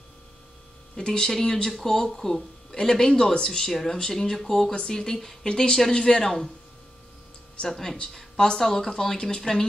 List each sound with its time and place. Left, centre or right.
0.9 s speech: centre
7.6 s speech: centre